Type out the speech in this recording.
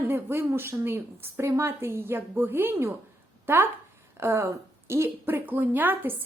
Не вимушений сприймати її як богиню, так, і приклонятися.